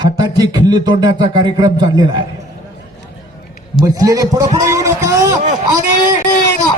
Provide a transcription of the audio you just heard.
हाताची खिल्ली तोडण्याचा कार्यक्रम चाललेला आहे. बसलेले पुढे पुढे येऊ नका आणि.